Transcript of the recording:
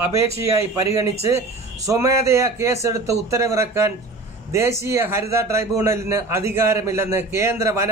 അപേക്ഷയായി പരിഗണിച്ച് സ്വമേധയാ കേസെടുത്ത് ഉത്തരവിറക്കാൻ ദേശീയ ഹരിത ട്രൈബ്യൂണലിന് അധികാരമില്ലെന്ന് കേന്ദ്ര വന